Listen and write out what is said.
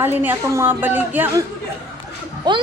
Ali ni atong mga baligya.